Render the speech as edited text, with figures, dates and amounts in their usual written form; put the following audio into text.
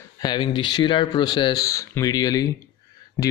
Having the styloid process medially, the